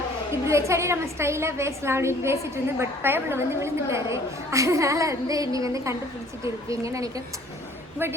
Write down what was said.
இப்படி வச்சாலே நம்ம ஸ்டைலாக பேசலாம் அப்படின்னு பேசிட்டு இருந்தேன். பட் பயப்புல வந்து விழுந்துட்டாரு. அதனால வந்து நீங்கள் வந்து கண்டுபிடிச்சிட்டு இருப்பீங்கன்னு நினைக்கிறேன். பட்.